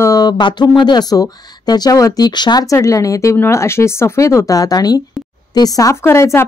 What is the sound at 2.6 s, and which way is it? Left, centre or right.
Speech, left.